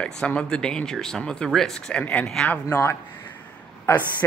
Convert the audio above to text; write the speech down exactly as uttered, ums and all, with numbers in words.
Some of the dangers, some of the risks, and, and have not assessed.